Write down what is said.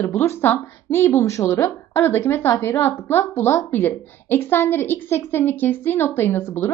Bulursam neyi bulmuş olurum? Aradaki mesafeyi rahatlıkla bulabilirim. Eksenleri x eksenini kestiği noktayı nasıl bulurum?